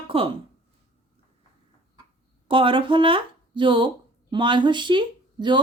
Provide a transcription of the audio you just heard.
সক্ষম। করফলা যোগ ময়হস্যি যোগ।